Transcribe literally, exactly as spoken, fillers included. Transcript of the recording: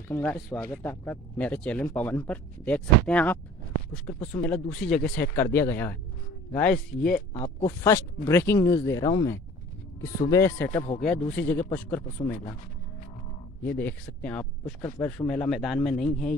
Welcome guys, स्वागत है आपका मेरे चैनल पवन पर। देख सकते हैं आप, पुष्कर पशु मेला दूसरी जगह सेट कर दिया गया है। गाइस ये आपको first breaking news दे रहा हूँ मैं कि सुबह सेटअप हो गया दूसरी जगह पुष्कर पशु मेला। ये देख सकते हैं आप, पुष्कर पशु मेला मैदान में नहीं है।